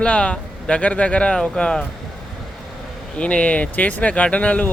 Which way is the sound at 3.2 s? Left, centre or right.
Left.